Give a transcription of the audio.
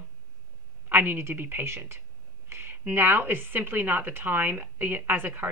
And you need to be patient. Now is simply not the time as a